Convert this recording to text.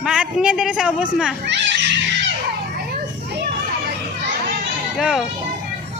Maat niya diri sa ubos, ma. Go.